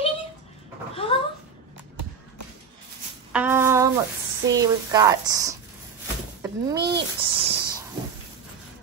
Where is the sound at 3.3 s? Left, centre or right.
Centre.